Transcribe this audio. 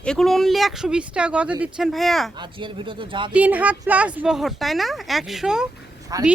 এগুলো অনলি 120 টাকা গজে দিচ্ছেন ভাইয়া। আজকের ভিডিওতে যা 3 হাত প্লাস বহর, তাই না? 100।